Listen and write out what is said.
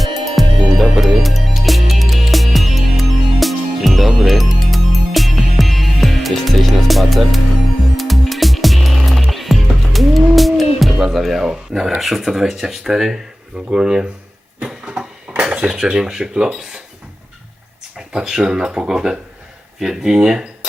Dzień dobry. Dzień dobry. Ktoś chce iść na spacer? Chyba zawiało. Dobra, 6:24. Ogólnie jest jeszcze większy klops. Jak patrzyłem na pogodę w Jedlinie.